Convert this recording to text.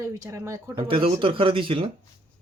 विचारा, मला खोटं आणि त्याचं उत्तर खरं देशील ना?